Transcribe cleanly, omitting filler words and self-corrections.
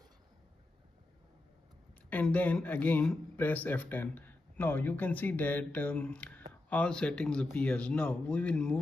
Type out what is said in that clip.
And then again press F10. Now you can see that all settings appears. Now we will move.